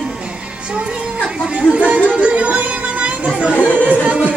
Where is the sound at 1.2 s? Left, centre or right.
Centre; by 4.1 s right.